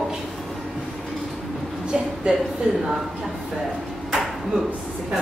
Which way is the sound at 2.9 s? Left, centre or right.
Centre.